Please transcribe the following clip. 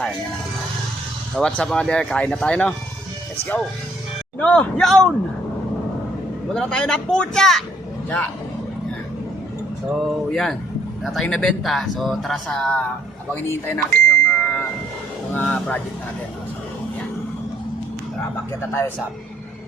Kain na naman tayo. So what's up mga dear? Kain na tayo, no? Let's go! No! Yawn! Punta na tayo ng putya! Putya. Yan. So, yan. Wala tayong nabenta. So, tara sa habang hinihintay natin yung mga project natin. No? So, yan. Tara, bakyat na tayo sa